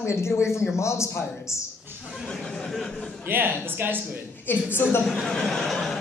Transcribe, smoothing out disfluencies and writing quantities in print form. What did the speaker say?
We had to get away from your mom's pirates. Yeah, the Sky Squid. So the.